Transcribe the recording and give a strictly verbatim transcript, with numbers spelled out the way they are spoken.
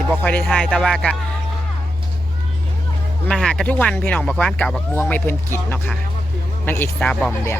บ่ค่อยได้ทายแต่ว่ากะ มาหากันทุกวันพี่น้องบอกว่าเก่าบักม่วงไม่เพิ่นกินเนาะค่ะ นางเอกสาวบอมแบม